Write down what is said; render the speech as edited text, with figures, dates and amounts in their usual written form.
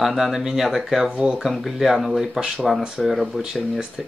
Она на меня такая волком глянула и пошла на свое рабочее место.